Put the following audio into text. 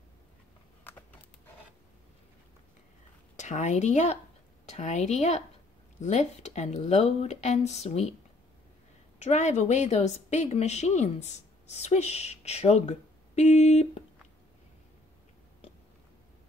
Tidy up, tidy up, lift and load and sweep. Drive away those big machines. Swish, chug, beep.